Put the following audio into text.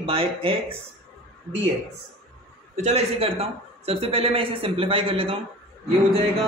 By x dx। तो चलो इसे करता हूँ। सबसे पहले मैं इसे सिंप्लीफाई कर लेता हूँ। ये हो जाएगा।